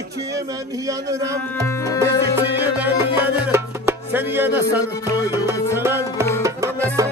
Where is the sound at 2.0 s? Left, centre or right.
Centre.